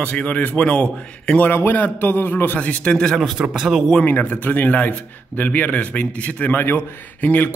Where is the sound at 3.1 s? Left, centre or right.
Centre.